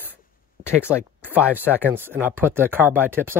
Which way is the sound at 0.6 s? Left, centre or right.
Right.